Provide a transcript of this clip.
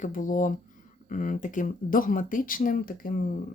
Було таким догматичним, таким.